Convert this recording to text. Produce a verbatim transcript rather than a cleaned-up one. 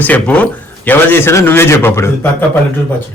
చెప్పు, ఎవరు చేశారో నువ్వే చెప్పు అప్పుడు. ఇది పక్క పల్లెటూరు పచ్చడి.